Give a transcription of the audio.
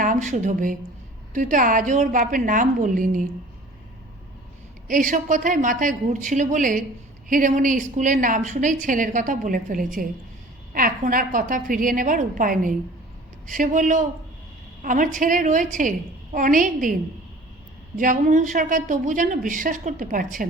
নাম শুধবে, তুই তো আজও ওর বাপের নাম বললিনি। এইসব কথাই মাথায় ঘুরছিল বলে হিরেমণি স্কুলের নাম শুনেই ছেলের কথা বলে ফেলেছে। এখন আর কথা ফিরিয়ে নেবার উপায় নেই। সে বলল, আমার ছেলে রয়েছে অনেক দিন। জগমোহন সরকার তবু যেন বিশ্বাস করতে পারছে।